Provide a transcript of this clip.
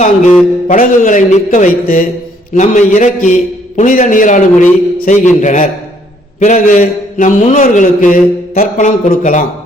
அங்கு படகுகளை நிற்க வைத்து நம்மை இறக்கி புனித நீராடும்படி செய்கின்றனர். பிறகு நம் முன்னோர்களுக்கு தர்ப்பணம் கொடுக்கலாம்.